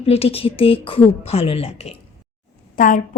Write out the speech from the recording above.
প্লেটে খেতে খুব ভালো লাগে। তারপর।